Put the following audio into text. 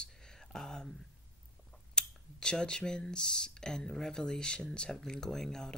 Judgments and revelations have been going out.